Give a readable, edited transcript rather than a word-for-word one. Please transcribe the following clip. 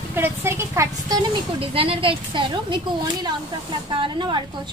ఇక్కడ వచ్చేసరికి కట్స్ తోనే మీకు డిజైనర్ గా ఇచ్చారు. మీకు only long frock లాగా కావాలన్నా వాడుకోవచ్చు.